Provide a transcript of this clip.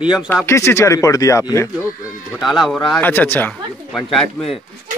DM साहब। किस चीज का रिपोर्ट दिया आपने? जो घोटाला हो रहा है। अच्छा। पंचायत में।